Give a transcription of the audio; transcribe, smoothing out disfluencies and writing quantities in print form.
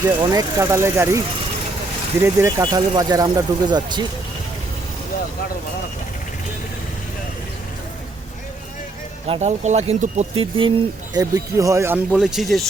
যে অনেক কাঁঠালের গাড়ি, ধীরে ধীরে কাঁঠালের বাজারে আমরা ঢুকে যাচ্ছি। কাঁঠাল কলা কিন্তু প্রতিদিন বিক্রি হয়। আমি বলেছি যে।